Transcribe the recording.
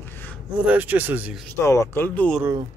În rest, ce să zic, stau la căldură.